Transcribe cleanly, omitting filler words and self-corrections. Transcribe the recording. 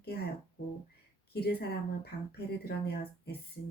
하였고 기르 사람의 방패를 드러내었으니.